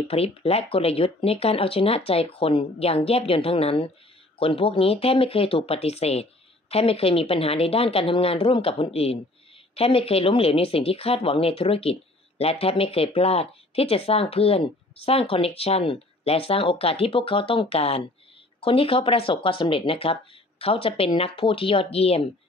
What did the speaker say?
พริบและกลยุทธ์ในการเอาชนะใจคนอย่างแยบยลทั้งนั้น คนพวกนี้แทบไม่เคยถูกปฏิเสธ แทบไม่เคยมีปัญหาในด้านการทำงานร่วมกับคนอื่น แทบไม่เคยล้มเหลวในสิ่งที่คาดหวังในธุรกิจ และแทบไม่เคยพลาดที่จะสร้างเพื่อน สร้าง connection และสร้างโอกาสที่พวกเขาต้องการ คนที่เขาประสบความสำเร็จนะครับ เขาจะเป็นนักพูดที่ยอดเยี่ยม